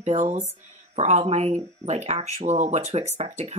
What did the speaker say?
Bills for all of my like actual what to expect to come.